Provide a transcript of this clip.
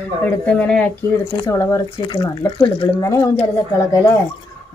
എടുത്ത് ഇങ്ങനെ ആക്കി എടുത്ത് ചുള പറിച്ച് വെക്കും. നല്ല പിളുപിളുന്നനെ ആവും ചില ചക്കകളൊക്കെ അല്ലേ.